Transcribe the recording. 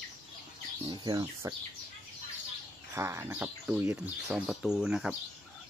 มีเครื่องซักผ้านะครับ ตู้เย็นสองประตูนะครับ